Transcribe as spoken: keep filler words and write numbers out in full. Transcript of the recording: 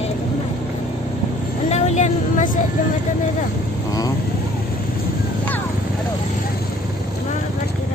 Anda boleh masuk jembatan itu. Hmm.